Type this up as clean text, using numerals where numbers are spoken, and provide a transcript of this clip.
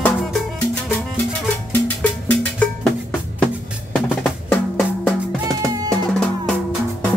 (no speech)